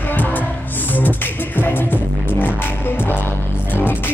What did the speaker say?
We crave a different kind of world.